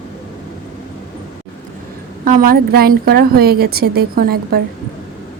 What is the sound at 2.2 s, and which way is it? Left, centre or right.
A woman's voice, right.